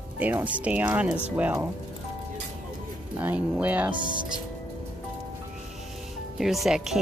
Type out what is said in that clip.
They don't stay on as well. Nine West. Here's that.